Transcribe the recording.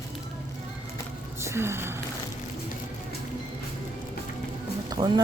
자, 더.